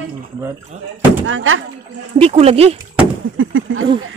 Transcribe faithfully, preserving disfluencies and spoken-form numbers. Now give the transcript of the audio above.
Kang ka? Hindi ko lagi.